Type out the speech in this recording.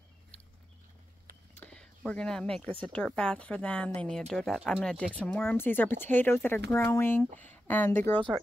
We're gonna make this a dirt bath for them. They need a dirt bath. I'm gonna dig some worms. These are potatoes that are growing, and the girls are